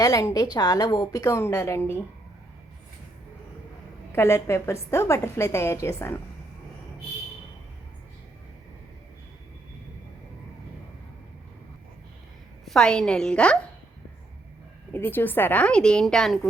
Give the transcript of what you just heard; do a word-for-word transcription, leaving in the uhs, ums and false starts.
చేయాలంటే చాలా ఓపిక ఉండాలండి. కలర్ పేపర్స్తో బటర్ఫ్లై తయారు చేశాను. ఫైనల్గా ఇది చూసారా, ఇది ఏంటా అనుకు.